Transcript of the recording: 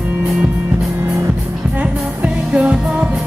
And I think of all the